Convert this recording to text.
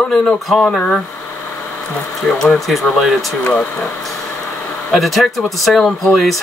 Ronan O'Connor, I wonder if he's related to, a detective with the Salem Police.